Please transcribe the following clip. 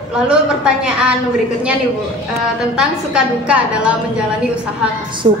Lalu pertanyaan berikutnya nih Bu, tentang suka duka dalam menjalani usaha.